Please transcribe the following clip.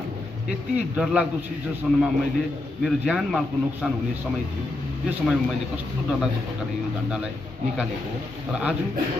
यति डरलाग्दो सिचुएसनमा मैले मेरो ज्यान मालको नोक्सान हुने समय थियो, त्यो समयमा मैले कस्तो डरलाग्दो प्रकारले यो झन्डालाई निकालेको हो। तर आज।